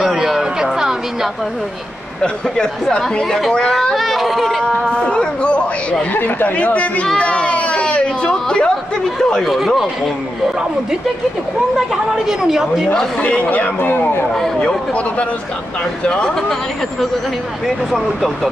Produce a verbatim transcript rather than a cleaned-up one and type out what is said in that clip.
お客さんはみんなこういう風に。お客さんみんなこうやるの。すごい。見てみたいな。見てみたい。ちょっとやってみたいよな、こんな。あ、もう出てきてこんだけ離れてるのにやってる。やってんやもう。よっぽど楽しかったんじゃん。ありがとうございます。メイドさんが歌歌っ